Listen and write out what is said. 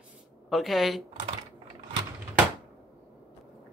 Okay.